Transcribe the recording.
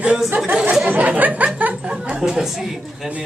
Let's see. Then.